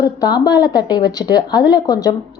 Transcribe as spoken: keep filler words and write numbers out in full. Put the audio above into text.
ஒரு தாம்பால தட்டை வச்சுட்டு அதில் கொஞ்சம்.